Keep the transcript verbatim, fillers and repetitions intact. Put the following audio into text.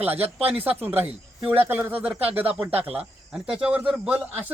ज्यात पाणी साचून राहील, पिवळ्या कलरचा जर कागद आपण टाकला आणि त्याच्यावर जर बल असं.